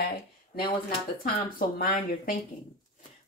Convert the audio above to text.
Now is not the time, so mind your thinking.